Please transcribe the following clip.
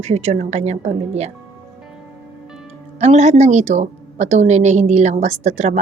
Future ng kanyang pamilya. Ang lahat ng ito, patunay na hindi lang basta trabaho.